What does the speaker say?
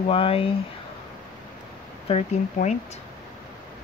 13 point.